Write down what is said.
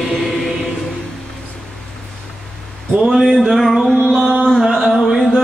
قل ادعوا الله أو.